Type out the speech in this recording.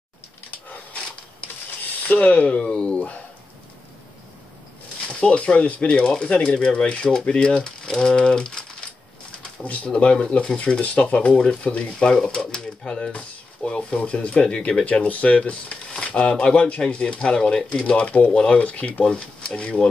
So I thought I'd throw this video up. It's only going to be a very short video. I'm just at the moment looking through the stuff I've ordered for the boat. I've got new impellers, oil filters. Going to give it general service. I won't change the impeller on it, even though I bought one. I always keep one, a new one.